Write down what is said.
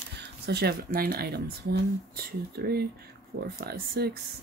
So I should have 9 items. 1, 2, 3, 4, 5, 6.